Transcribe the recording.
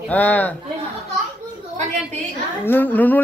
Ꞌnụ.